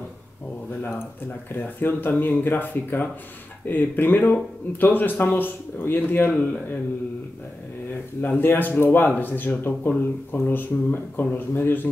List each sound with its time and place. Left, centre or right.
1.5 s speech: left
8.2 s speech: left